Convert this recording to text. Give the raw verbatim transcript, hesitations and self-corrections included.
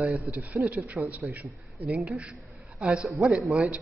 As the definitive translation in English, as well it might.